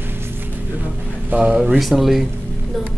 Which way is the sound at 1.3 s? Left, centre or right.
Right.